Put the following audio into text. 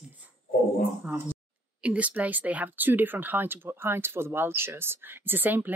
Oh, wow. In this place they have two different heights for the vultures. It's the same place.